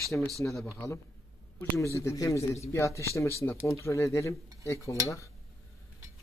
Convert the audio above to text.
Ateşlemesine de bakalım. Bujimizi de temizledik. Bir ateşlemesini de kontrol edelim ek olarak.